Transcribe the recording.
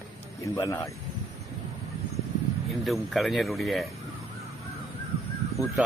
இன்ப நாள். இன்றும் கலைஞருடைய.